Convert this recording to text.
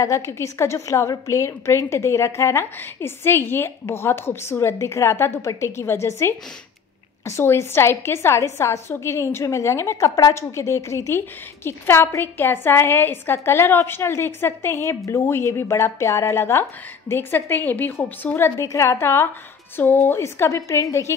लगा क्योंकि इसका जो फ्लावर प्रिंट दे रखा है ना, इससे ये बहुत खूबसूरत दिख रहा था दुपट्टे की वजह से। सो इस टाइप के 750 की रेंज में मिल जाएंगे। मैं कपड़ा छू के देख रही थी कि फैब्रिक कैसा है। इसका कलर ऑप्शनल देख सकते हैं, ब्लू, ये भी बड़ा प्यारा लगा, देख सकते हैं, ये भी खूबसूरत दिख रहा था। सो इसका भी प्रिंट देखिए।